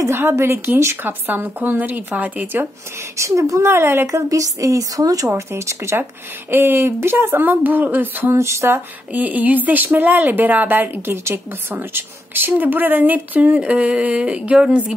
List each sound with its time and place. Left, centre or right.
0.1 s speech: right
1.0 s speech: right
3.2 s speech: right
3.6 s speech: right
4.3 s a woman's voice: right
5.3 s speech: right
6.5 s speech: right
8.4 s speech: right
9.1 s a woman's voice: right